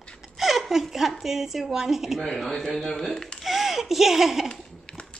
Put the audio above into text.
I can't do this with one hand. You made an OnlyFans over there? Yeah.